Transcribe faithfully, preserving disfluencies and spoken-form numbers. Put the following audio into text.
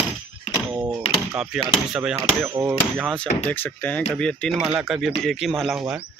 और काफ़ी आदमी सब है यहाँ पे। और यहाँ से आप देख सकते हैं कभी ये तीन माला, कभी अभी एक ही माला हुआ है।